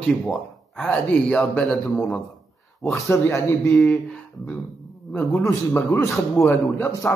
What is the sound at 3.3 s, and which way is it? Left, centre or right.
Speech, left.